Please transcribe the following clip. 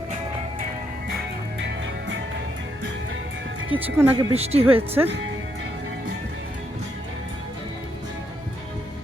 কিছুক্ষণ আগে বৃষ্টি হয়েছে।